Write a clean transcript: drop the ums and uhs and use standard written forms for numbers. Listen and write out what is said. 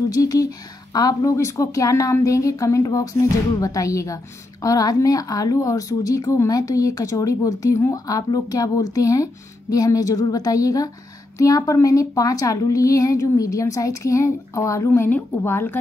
सूजी की। आप लोग इसको क्या नाम देंगे कमेंट बॉक्स में ज़रूर बताइएगा। और आज मैं आलू और सूजी को, मैं तो ये कचौड़ी बोलती हूँ, आप लोग क्या बोलते हैं ये हमें ज़रूर बताइएगा। तो यहाँ पर मैंने 5 आलू लिए हैं जो मीडियम साइज़ के हैं और आलू मैंने उबाल कर।